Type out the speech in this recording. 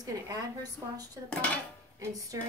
Going to add her squash to the pot and stir.